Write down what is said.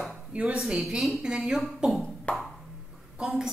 You're sleeping and then you boom. Como que